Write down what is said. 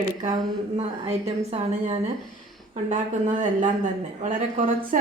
എടുക്കാവുന്ന ഐറ്റംസാണ് ഞാൻ ഉണ്ടാക്കുന്നതെല്ലാം തന്നെ. വളരെ കുറച്ച്.